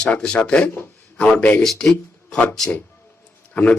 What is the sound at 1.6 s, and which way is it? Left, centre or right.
Speech, centre.